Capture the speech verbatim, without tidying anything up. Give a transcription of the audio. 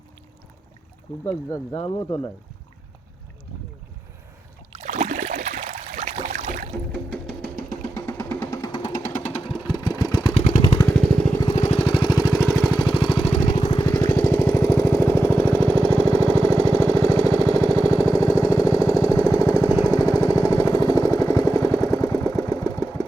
Football জামও তো নাই।